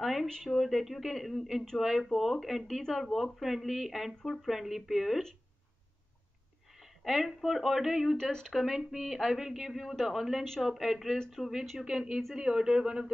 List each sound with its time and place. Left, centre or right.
0.0 s a woman's voice: centre
7.1 s speech: centre
8.2 s speech: centre
8.5 s a woman's voice: centre
11.4 s speech: centre
11.8 s speech: centre